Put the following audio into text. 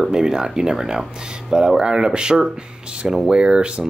Maybe not. You never know. But we're ironing up a shirt. Just gonna wear some.